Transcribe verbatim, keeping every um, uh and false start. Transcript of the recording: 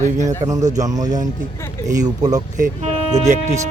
বিবেকানন্দ জন্মজয়ন্তী এই উপলক্ষে যদি একটি।